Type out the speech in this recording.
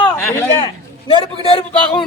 இல்ல. நெருப்புக்கு நெருப்பு பார்க்கவும்.